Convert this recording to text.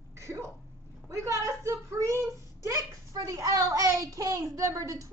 Cool. We've got a Supreme Sticks for the LA Kings, number to